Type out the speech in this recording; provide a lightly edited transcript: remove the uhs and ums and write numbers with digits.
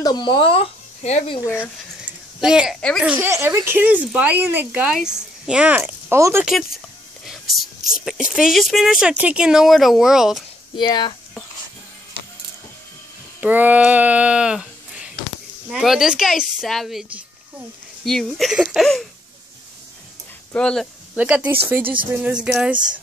The mall, everywhere. Like yeah. Every kid is buying it, guys. Yeah, all the kids, fidget spinners are taking over the world. Yeah. Bruh. Bro, this guy's savage. Who? You. Bro, look at these fidget spinners, guys.